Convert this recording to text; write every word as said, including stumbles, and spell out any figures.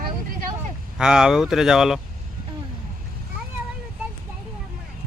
હા, હવે ઉતરે જાવ, હાલો.